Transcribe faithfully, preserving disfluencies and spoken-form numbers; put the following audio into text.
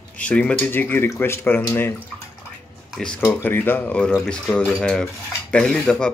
श्रीमती जी की रिक्वेस्ट पर हमने इसको ख़रीदा और अब इसको जो है पहली दफ़ा।